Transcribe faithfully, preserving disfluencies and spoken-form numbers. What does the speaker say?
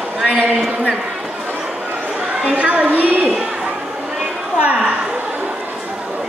My name is Tuấn Anh. And how are you? Khoa.